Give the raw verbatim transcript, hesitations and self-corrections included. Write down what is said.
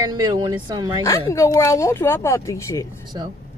In the middle when it's something right here. I can go where I want to. I bought these shits. So?